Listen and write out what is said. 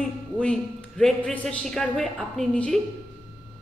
ওই রেড ড্রেসের শিকার হয়ে আপনি নিজেই।